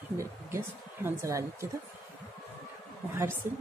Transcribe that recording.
الجفن هنزل عليه كده وهرسم.